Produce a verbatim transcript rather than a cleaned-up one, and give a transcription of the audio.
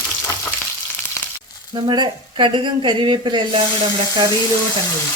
നമ്മുടെ കടുകും കരിവേപ്പില എല്ലാം കൂടെ നമ്മുടെ കറിയിലോട്ട് അങ്ങ് ഒഴിക്കും.